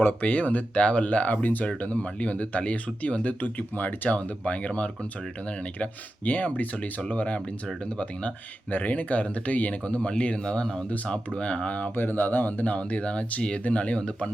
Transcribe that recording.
பொழப்பையே வந்து தேவையில்ல அப்படின்னு சொல்லிட்டு வந்து மல்லி வந்து தலையை சுற்றி வந்து தூக்கி அடித்தா வந்து பயங்கரமாக இருக்கும்னு சொல்லிட்டு வந்து நினைக்கிறேன். ஏன் அப்படி சொல்லி சொல்ல வரேன் அப்படின்னு சொல்லிட்டு வந்து பார்த்தீங்கன்னா, இந்த ரேணுகா இருந்துட்டு எனக்கு வந்து மல்லி இருந்தால் தான் நான் வந்து சாப்பிடுவேன், அவள் இருந்தால் தான் வந்து நான் வந்து எதனாச்சும் எதுனாலையும் வந்து.